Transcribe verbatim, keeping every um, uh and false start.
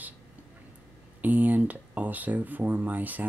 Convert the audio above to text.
and also for my